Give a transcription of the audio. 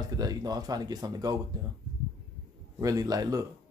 Because, you know, I'm trying to get something to go with them. Really, like, look.